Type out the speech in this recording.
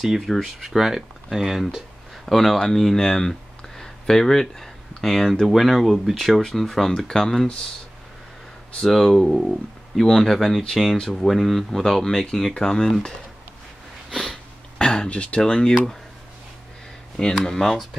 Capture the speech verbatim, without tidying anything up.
See if you're subscribed and oh no, I mean um, favorite, and the winner will be chosen from the comments, so you won't have any chance of winning without making a comment. Just telling you. And my mouse pad.